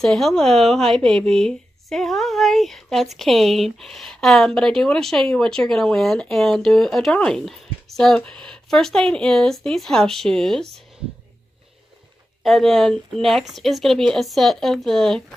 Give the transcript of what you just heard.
Say hello. Hi, baby. Say hi. That's Kane. But I do want to show you what you're going to win and do a drawing. So first thing is these house shoes. And then next is going to be a set of the